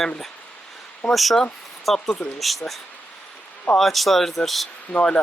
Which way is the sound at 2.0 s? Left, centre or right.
Left.